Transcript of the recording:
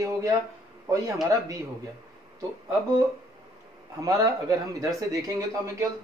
हो गया और ये हमारा बी हो गया। तो अब हमारा अगर हम इधर से देखेंगे तो हमें केवल